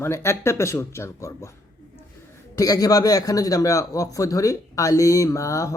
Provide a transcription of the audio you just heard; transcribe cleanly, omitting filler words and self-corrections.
মানে একটা পেশে উচ্চারণ করব। ঠিক একইভাবে এখানে যদি আমরা ওয়াকফ ধরি আলিমা।